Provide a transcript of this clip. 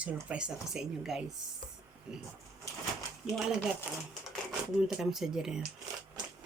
Surprise ako sa inyo, guys. Yung alaga ko, pumunta kami sa Jarir.